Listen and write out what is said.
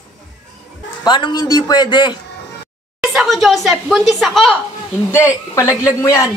Paano hindi pwede? Buntis ako, Joseph! Buntis ako! Hindi! Ipalaglag mo yan!